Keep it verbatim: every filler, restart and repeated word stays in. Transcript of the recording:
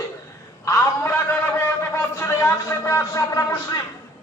আমরা কেন বলতে পারছি না একশো একশো আমরা মুসলিম?